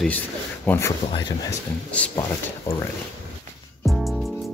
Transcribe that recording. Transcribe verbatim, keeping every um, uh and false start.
Least one football item has been spotted already.